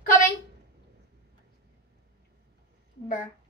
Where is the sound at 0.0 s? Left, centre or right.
Left.